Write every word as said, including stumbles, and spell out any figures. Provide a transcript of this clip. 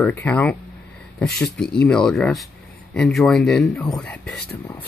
Account. That's just the email address. And joined in. Oh, that pissed him off.